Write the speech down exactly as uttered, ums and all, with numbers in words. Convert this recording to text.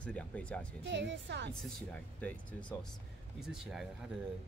是两倍价钱。这也是 sauce。一吃起来，对，这是 sauce。一吃起来呢，它的。